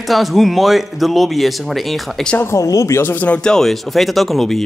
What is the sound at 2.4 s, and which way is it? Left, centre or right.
Speech, left.